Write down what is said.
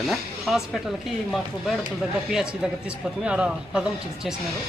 హాస్పిటల్కి మాకు బయటపల్లి దగ్గర పిహెచ్సి దగ్గర తీసుకుపోతే ఆడ ప్రథమ చికిత్స చేసినారు.